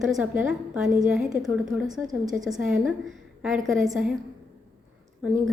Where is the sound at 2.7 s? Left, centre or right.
Centre.